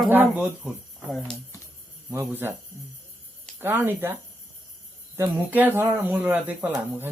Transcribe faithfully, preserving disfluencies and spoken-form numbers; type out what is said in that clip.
গাত বহুত ভুল। হয় হয়। মই বুজাত, কাৰণ এতিয়া এতিয়া মোকে ধৰ মোৰ ল'ৰাটোক পালা মোক।